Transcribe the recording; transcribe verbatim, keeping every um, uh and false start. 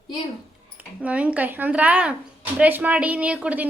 ಏನು? ಮಾವಿನಕಾಯಿ ಅಂದ್ರ ಬ್ರಷ್ ಮಾಡಿ ನೀರು ಕುಡ್ದೀನಿ.